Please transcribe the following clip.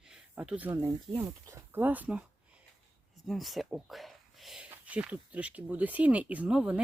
А тут зелененький. Йому тут класно, з ним все ок. Ще тут трішки був досійний і знову не.